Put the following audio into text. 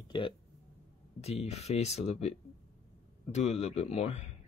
Get the face a little bit, do a little bit more.